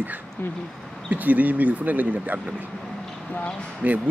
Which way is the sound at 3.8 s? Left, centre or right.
Right.